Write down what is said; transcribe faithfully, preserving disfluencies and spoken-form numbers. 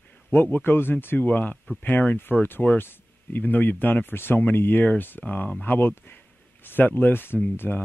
What what goes into uh, preparing for a tour, even though you've done it for so many years? Um, how about set lists and uh,